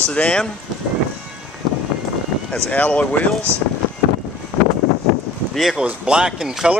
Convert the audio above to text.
Sedan. Has alloy wheels. Vehicle is black in color.